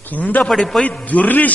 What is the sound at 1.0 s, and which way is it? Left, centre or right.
Speech, left.